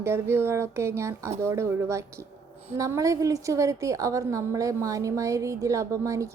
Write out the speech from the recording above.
ഇന്റർവ്യൂകളൊക്കെ ഞാൻ അതോടെ ഒഴിവാക്കി. നമ്മളെ വിളിച്ചു വരുത്തി അവർ നമ്മളെ മാന്യമായ രീതിയിൽ അപമാനിക്കും.